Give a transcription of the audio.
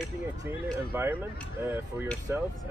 Creating a cleaner environment for yourself.